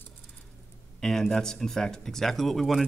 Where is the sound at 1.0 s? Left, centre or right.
Centre.